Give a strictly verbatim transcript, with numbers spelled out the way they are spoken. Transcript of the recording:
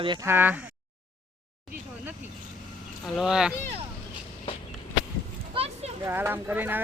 બેઠા. હલો, આરામ કરીને.